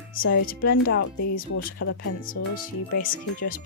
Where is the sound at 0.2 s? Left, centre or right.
Left.